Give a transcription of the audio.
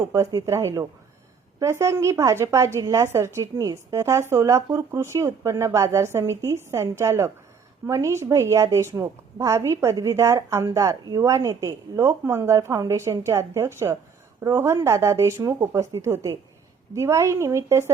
उपस्थित राहिलो. प्रसंगी भाजपा जिल्हा सरचिटणीस तथा सोलापूर कृषी उत्पन्न बाजार समिती संचालक मनीष भैया देशमुख, भावी पदवीधर आमदार, युवा नेते, लोकमंगल फाउंडेशनचे अध्यक्ष रोहनदादा देशमुख उपस्थित होते. दिवाळीनिमित्त.